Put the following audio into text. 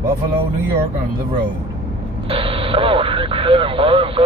Buffalo, New York on the road. Hello, 671.